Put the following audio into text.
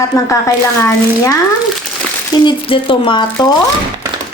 Lahat ng kakailanganin niya. He needs the tomato.